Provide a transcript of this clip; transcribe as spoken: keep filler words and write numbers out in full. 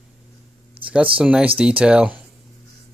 It's got some nice detail.